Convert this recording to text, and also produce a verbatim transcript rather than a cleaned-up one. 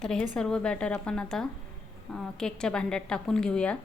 तर हे सर्व बॅटर आपण आता केकच्या भांड्यात टाकून घेऊया.